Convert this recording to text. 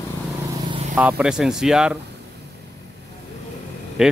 A presenciar.